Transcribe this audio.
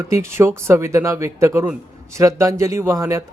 शोक संवेदना व्यक्त करून श्रद्धांजली वाहण्यात.